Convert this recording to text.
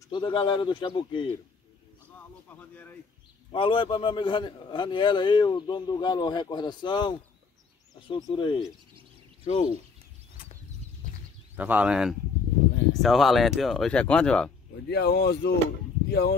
Toda a galera dos Tabuqueiros. Um alô pra Raniel aí. Um alô aí pra meu amigo Raniel aí, o dono do Galo Recordação. A soltura aí. Show. Tá valendo. Isso é o valente, hoje é quando, João? O dia 11.